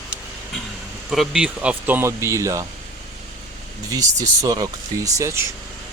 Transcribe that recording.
Пробіг автомобіля 240 тисяч.